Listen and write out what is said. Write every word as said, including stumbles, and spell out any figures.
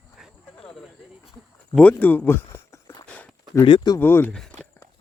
बोल तू, व्हिडिओ तू बोल.